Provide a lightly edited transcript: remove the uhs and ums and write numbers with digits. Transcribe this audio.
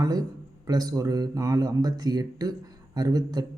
4 plus ஒரு 4 58, 68.